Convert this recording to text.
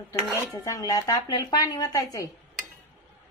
परतून घ्यायचं चांगलं. आता आपल्याला पाणी वतायचंय.